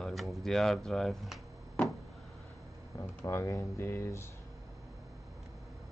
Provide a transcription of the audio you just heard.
Remove the hard drive, unplug in these.